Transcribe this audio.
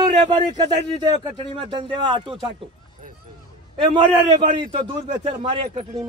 रेबारी कदाई नी देवे कटणी में, दन देवा आटू छाटू। ए मारे रेबारी तो दूध बेचर मारे कटणी में।